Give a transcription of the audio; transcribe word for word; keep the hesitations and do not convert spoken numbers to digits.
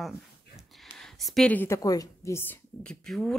Спереди такой весь гипюр.